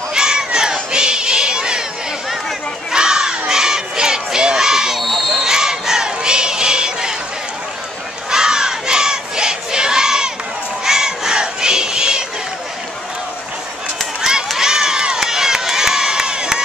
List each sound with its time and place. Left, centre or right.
0.1 s a sound: centre
2.9 s crowd: centre
8.3 s crowd: centre
14.6 s crowd: centre